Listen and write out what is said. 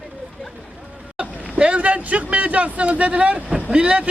Evden çıkmayacaksınız dediler. Millet.